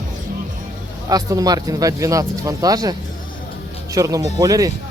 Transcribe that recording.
Aston Martin V12 Vantage в чорному кольорі.